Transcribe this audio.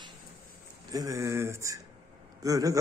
Evet. Böyle.